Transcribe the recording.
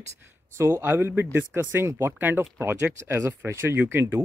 So I will be discussing what kind of projects as a fresher you can do.